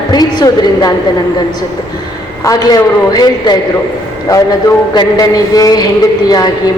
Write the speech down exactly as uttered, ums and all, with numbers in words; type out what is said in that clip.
ಪ್ರೀತಿಸೋದ್ರಿಂದ ಅಂತ ನನಗನ್ಸುತ್ತೆ. ಆಗಲೇ ಅವರು ಹೇಳ್ತಾ ಇದ್ರು, ಅನ್ನೋದು ಗಂಡನಿಗೆ ಹೆಂಡತಿಯಾಗಿ.